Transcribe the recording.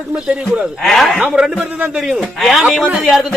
யாருக்குமே தெரியக்கூடாது. நாம ரெண்டு பேருக்கு தான் தெரியும். ஏன் நீ வந்தது யாருக்கும்?